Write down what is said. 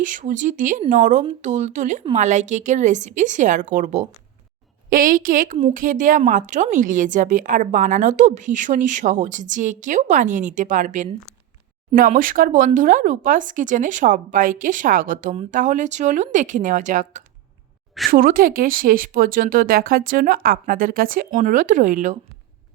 সুজি দিয়ে নরম তুলতুলে মালাই কেকের রেসিপি শেয়ার করব। এই কেক মুখে দেয়া মাত্র মিলিয়ে যাবে, আর বানানো তো ভীষণই সহজ, যে কেউ বানিয়ে নিতে পারবেন। নমস্কার বন্ধুরা, রূপাস কিচেনে সবাইকে স্বাগতম। তাহলে চলুন দেখে নেওয়া যাক। শুরু থেকে শেষ পর্যন্ত দেখার জন্য আপনাদের কাছে অনুরোধ রইল।